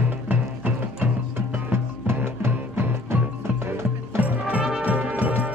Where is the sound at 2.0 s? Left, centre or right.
Right.